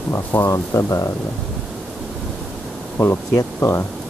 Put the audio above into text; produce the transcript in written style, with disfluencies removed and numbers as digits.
Ma quanto è bella. Con l'occhietto, eh.